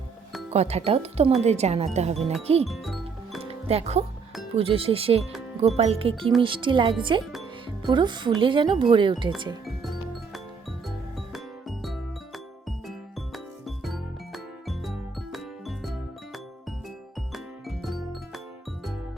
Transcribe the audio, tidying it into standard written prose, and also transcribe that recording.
কথাটাও তো তোমাদের জানাতে হবে নাকি? দেখো পুজো শেষে গোপালকে কি মিষ্টি লাগছে, পুরো ফুলে যেন ভরে উঠেছে।